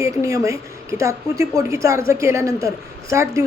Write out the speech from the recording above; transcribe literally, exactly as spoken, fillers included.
एक नियम आहे की तात्पुरती पोटगीचा अर्ज केल्यानंतर साठ दिवस.